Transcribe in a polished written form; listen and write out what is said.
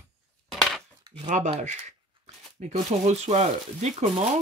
Je rabâche. Mais quand on reçoit des commandes,